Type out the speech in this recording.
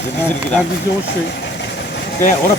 যে দিছেন কিনা? হ্যাঁ, দিচ্ছি অবশ্যই। তে ওরা।